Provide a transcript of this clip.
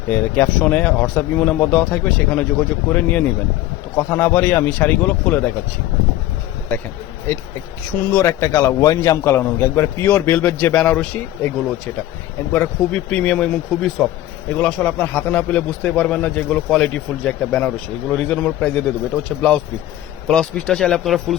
এর ক্যাপশনে WhatsApp imo number দেওয়া থাকবে, সেখানে যোগাযোগ করে নিয়ে নেবেন। তো কথা না বাড়িয়ে আমি শাড়িগুলো খুলে দেখাচ্ছি। দেখেন, সুন্দর একটা কালার, ওয়াইন জাম কালার, একবারে পিওর ভেলভেট যে বেনারসি, এগুলো হচ্ছে এটা একবারে খুবই প্রিমিয়াম এবং খুবই সফট। এগুলো আসলে আপনার হাতে না পেলে বুঝতেই পারবেন না যে এগুলো কোয়ালিটি ফুল যে একটা বেনারসি। এগুলো রিজনেবল প্রাইসে দিয়ে দেবো। এটা হচ্ছে blouse piece. Blouse পিসটা চাইলে আপনারা ফুল